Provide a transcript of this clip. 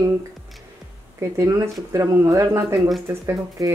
Que tiene una estructura muy moderna. Tengo este espejo que